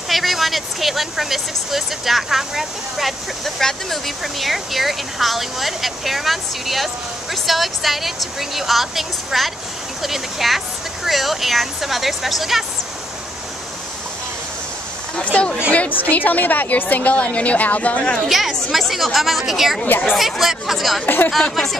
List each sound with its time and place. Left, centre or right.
0.1 s speech: centre
15.7 s a woman's voice: left
18.3 s speech: centre
21.0 s speech: left
21.4 s speech: centre